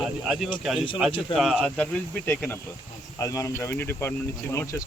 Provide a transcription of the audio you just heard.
అది ఓకే, అది that will be taken up. అది మనం రెవెన్యూ డిపార్ట్మెంట్ నుంచి నోట్.